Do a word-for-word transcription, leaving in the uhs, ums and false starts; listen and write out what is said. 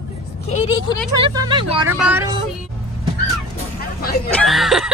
Katie, can you try to find my water bottle?